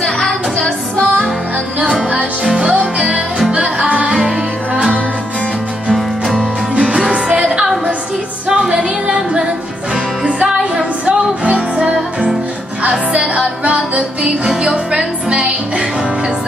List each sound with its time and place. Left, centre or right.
0.0 s music: left
0.7 s music: left
2.4 s music: right
2.8 s music: right
3.5 s music: right
6.7 s music: right
10.2 s music: right
13.7 s music: right